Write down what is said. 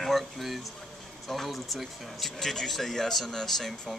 Mark plays. So I was always a Tech fan. Did you say yes in that same phone?